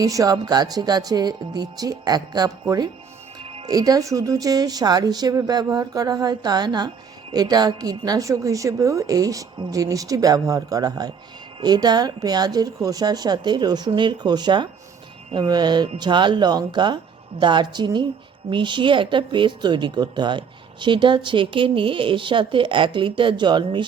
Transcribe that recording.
সব গাছে গাছে দিচ্ছি 1 কাপ করে। এটা শুধু যে সার হিসেবে ব্যবহার করা হয় তা না, এটা কীটনাশক হিসেবেও এই জিনিসটি ব্যবহার করা হয়। এটা পেঁয়াজের খোসার সাথে রসুনের খোসা, ঝাল লঙ্কা, দারচিনি মিশিয়ে একটা পেস্ট তৈরি করতে হয়। সেটা ছেঁকে নিয়ে এর সাথে 1 লিটার জল মিশিয়ে।